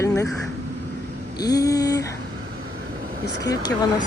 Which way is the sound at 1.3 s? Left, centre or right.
Centre.